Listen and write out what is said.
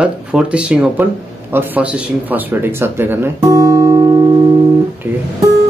Fourth string open और first string first freight एक साथ प्ले करना है, ठीक है।